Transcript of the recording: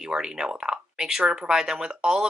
you already know about. Make sure to provide them with all of